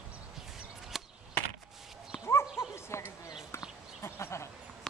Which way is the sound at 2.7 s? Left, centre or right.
Left.